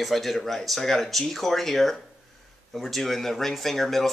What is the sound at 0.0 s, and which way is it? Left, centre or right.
Speech, centre.